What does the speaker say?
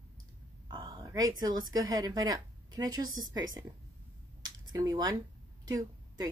All right, so let's go ahead and find out. Can I trust this person? It's going to be 1, 2, 3.